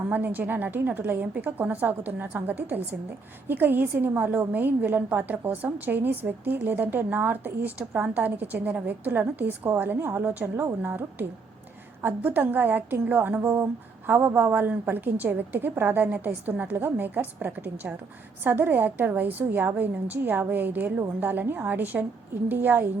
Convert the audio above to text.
సంబంధించిన నటీనటుల ఎంపిక కొనసాగుతున్న సంగతి తెలిసిందే. ఇక ఈ సినిమాలో మెయిన్ విలన్ పాత్ర కోసం చైనీస్ వ్యక్తి లేదంటే నార్త్ ఈస్ట్ ప్రాంతానికి చెందిన వ్యక్తులను తీసుకోవాలని ఆలోచనలో ఉన్నారు టీం. అద్భుతంగా యాక్టింగ్లో అనుభవం, హావభావాలను పలికించే వ్యక్తికి ప్రాధాన్యత ఇస్తున్నట్లుగా మేకర్స్ ప్రకటించారు. సదరు యాక్టర్ వయసు 50 నుంచి 55 ఏళ్లు ఉండాలని ఆడిషన్ ఇండియా.